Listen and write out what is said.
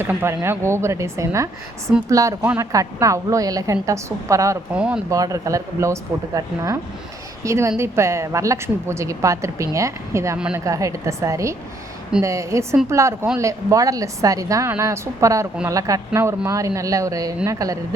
பாருங்கள், கோபுர டிசைனாக சிம்பிளாக இருக்கும். ஆனால் கட்டினா அவ்வளோ எலகண்ட்டாக சூப்பராக இருக்கும். அந்த பார்டர் கலருக்கு ப்ளவுஸ் போட்டு கட்டினா. இது வந்து இப்போ வரலட்சுமி பூஜைக்கு பார்த்துருப்பீங்க. இது அம்மனுக்காக எடுத்த சாரீ. இது சிம்பிளாக இருக்கும், பார்டர்லெஸ் சாரீ தான். ஆனால் சூப்பராக இருக்கும். நல்லா கட்டினா ஒரு மாதிரி நல்ல ஒரு என்ன கலர் இது?